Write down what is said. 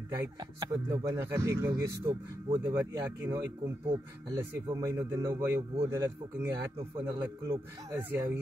Tyd spit nou binne gaan ek nou weer stop. Woorde wat elkeen nou uitkom pop. Hulle sê vir my nou de nou waar jou woorde laat fucking jou hart nou vinnig laat klop. As jy.